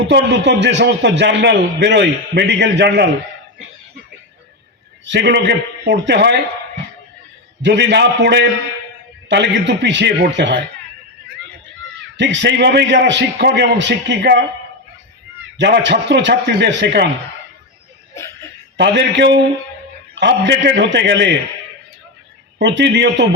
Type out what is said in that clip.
নূতন নূতন যে সমস্ত জার্নাল বেরোয়, মেডিকেল জার্নাল, সেগুলোকে পড়তে হয়। যদি না পড়েন তাহলে কিন্তু পিছিয়ে পড়তে হয়। ঠিক সেইভাবেই যারা শিক্ষক এবং শিক্ষিকা, যারা ছাত্রছাত্রীদের শেখান, তাদেরকেও আপডেটেড হতে গেলে প্রতিনিয়ত।